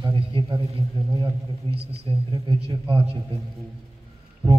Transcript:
Care fiecare dintre noi ar trebui să se întrebe ce face pentru